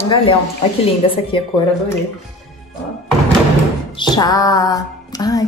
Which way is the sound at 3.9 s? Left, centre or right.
Centre.